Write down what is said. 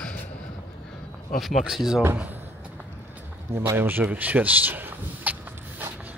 A w Maxi Zoo nie mają żywych świerszczy.